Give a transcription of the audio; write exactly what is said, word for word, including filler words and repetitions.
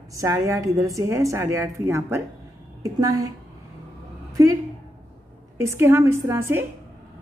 साढ़े आठ इधर से है, साढ़े आठ फिर यहाँ पर इतना है। फिर इसके हम इस तरह से।